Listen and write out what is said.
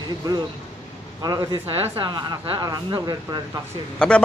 Jadi belum. Kalau istri saya sama anak saya alhamdulillah udah pernah divaksin. Tapi